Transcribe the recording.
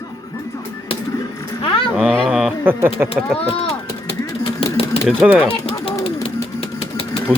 아, 아. 괜찮아요.